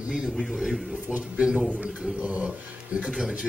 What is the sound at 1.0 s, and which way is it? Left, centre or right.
Speech, right.